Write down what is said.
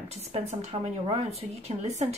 To spend some time on your own so you can listen to